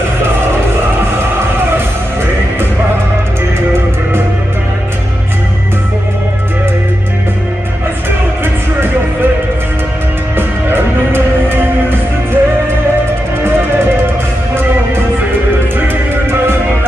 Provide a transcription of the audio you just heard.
I still picture your face and the way you used to take roses in the.